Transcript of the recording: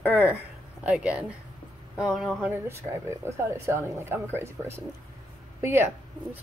Again. I don't know how to describe it without it sounding like I'm a crazy person. But yeah.